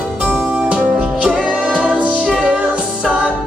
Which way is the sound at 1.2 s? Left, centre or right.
Centre.